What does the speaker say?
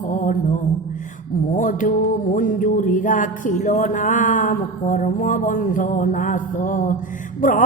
মধু মঞ্জুরি রাখিল নাম কর্মবন্ধ নাশ।